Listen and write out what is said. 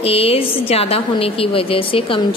As ज़्यादा होने की वजह से।